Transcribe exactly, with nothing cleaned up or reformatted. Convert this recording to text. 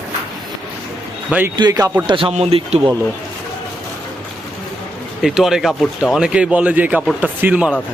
ভাই, একটু এই কাপড়টা সম্বন্ধে একটু বলো। এই টরে কাপড়টা অনেকেই বলে যে এই কাপড়টা সিল মারা থাকে।